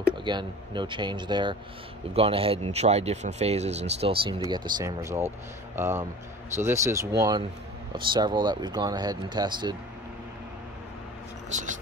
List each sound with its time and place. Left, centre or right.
0.2 s speech: centre
6.5 s speech: centre
11.5 s speech: right